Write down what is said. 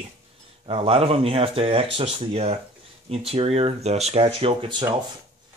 A lot of them you have to access the interior, the Scotch yoke itself.